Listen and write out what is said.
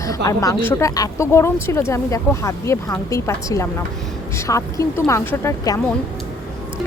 আর মাংসটা এত গরম ছিল যে আমি দেখো হাত দিয়ে ভাঙতেই পারছিলাম না। স্বাদ কিন্তু মাংসটার কেমন।